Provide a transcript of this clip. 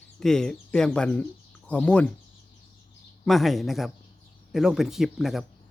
ที่แบ่งปันข้อมูล มาให้นะครับ ได้ลงเป็นคลิปนะครับ